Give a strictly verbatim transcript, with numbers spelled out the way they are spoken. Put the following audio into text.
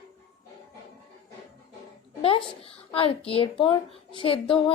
ব্যাস আর কি, এরপর সেদ্ধ হওয়া।